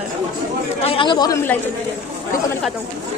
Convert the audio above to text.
आगे बहुत लंबी लाइन चल रही है, देखो मैं दिखाता हूँ।